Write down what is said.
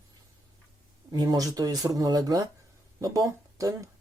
Mimo że to jest równolegle, no bo ten